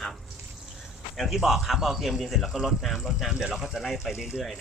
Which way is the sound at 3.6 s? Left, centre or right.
Centre.